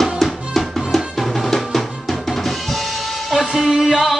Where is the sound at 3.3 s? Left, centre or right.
Centre.